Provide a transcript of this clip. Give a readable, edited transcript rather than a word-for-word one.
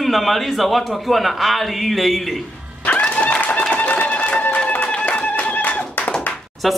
Mnamaliza watu wakiwa na hali ile ile. Sasa.